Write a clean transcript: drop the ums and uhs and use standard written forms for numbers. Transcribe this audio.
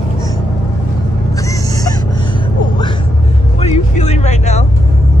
What are you feeling right now?